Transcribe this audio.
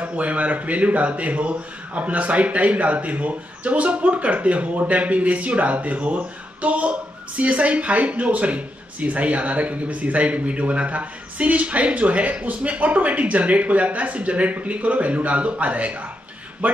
OMRF value डालते हो, अपना साइट टाइप डालते हो, जब वो सब पुट करते हो, डैम्पिंग रेशियो डालते हो, तो CSI 5 जो, सॉरी CSI याद आ रहा है क्योंकि मैं CSI पे वीडियो बना था, सीरीज 5 जो है उसमें ऑटोमेटिक जनरेट हो जाता है। सिर्फ जनरेट पर क्लिक करो, वैल्यू डाल दो, आ जाएगा। बट